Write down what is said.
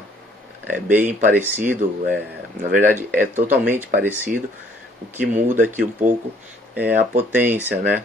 É bem parecido, na verdade é totalmente parecido. O que muda aqui um pouco é a potência, né?